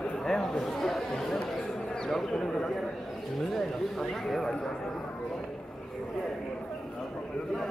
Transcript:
है यहाँ पे? मिल जाएगा।